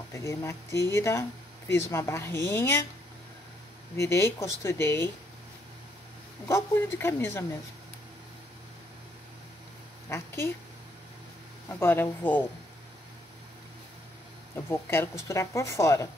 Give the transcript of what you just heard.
Peguei uma tira, fiz uma barrinha, virei, costurei, igual punho de camisa mesmo. Aqui, agora eu quero costurar por fora.